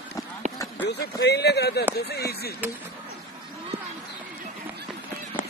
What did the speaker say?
یوسف فین لگ ادر، دوسے ایزی۔